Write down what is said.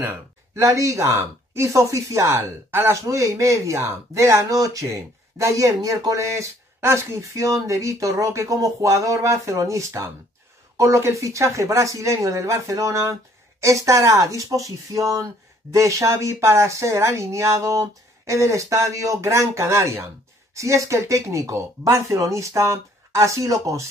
La Liga hizo oficial a las 9:30 de la noche de ayer miércoles la inscripción de Vitor Roque como jugador barcelonista, con lo que el fichaje brasileño del Barcelona estará a disposición de Xavi para ser alineado en el estadio Gran Canaria, si es que el técnico barcelonista así lo considera.